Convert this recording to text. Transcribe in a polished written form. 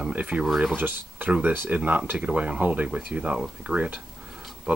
If you were able to just throw this in that and take it away on holiday with you, that would be great. But